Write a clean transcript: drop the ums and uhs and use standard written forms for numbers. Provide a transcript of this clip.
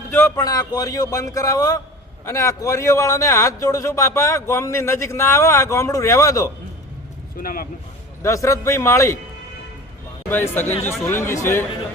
આપજો, પણ આ કોરીઓ બંધ કરાવો અને આ કોરીઓ વાળાને હાથ જોડું છું, બાપા, ગોમની નજીક ના આવો, આ ગોમડું રહેવા દો. શું નામ આપનું? દશરથભાઈ માળી. ભાઈ સગનજી સોલંકી છે.